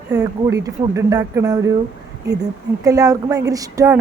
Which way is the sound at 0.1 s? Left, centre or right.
Centre.